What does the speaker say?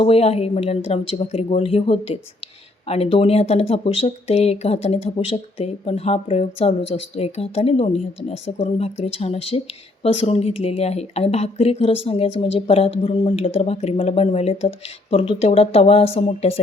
सवय आहे म्हटल्यानंतर आमची भाकरी गोल ही होतेच. आणि दोन्ही हाताने थापू शकते, एका हाताने थापू शकते, पण हा प्रयोग चालूच असतो, एका हाताने दोन्ही हाताने असं करून भाकरी छान अशी पसरून घेतलेली आहे. आणि भाकरी खरं सांगायचं म्हणजे परात भरून म्हटलं तर भाकरी मला बनवायला येतात, परंतु तेवढा तवा असा मोठ्या.